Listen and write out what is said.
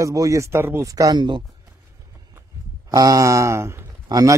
Voy a estar buscando a